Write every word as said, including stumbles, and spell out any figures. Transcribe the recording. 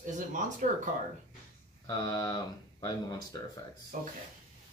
Is it monster or card? Um, by monster effects. Okay.